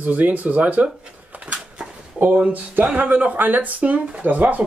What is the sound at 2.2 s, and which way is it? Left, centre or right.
Speech, right.